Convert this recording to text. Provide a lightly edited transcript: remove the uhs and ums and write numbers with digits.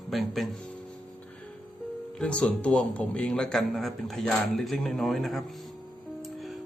แบ่งเป็น เรื่องส่วนตัวของผมเองแล้วกันนะครับ เป็นพยานเล็กๆน้อยๆนะครับ